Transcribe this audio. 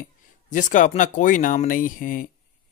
जिसका अपना कोई नाम नहीं है।